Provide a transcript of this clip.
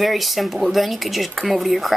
Very simple. Then you could just come over to your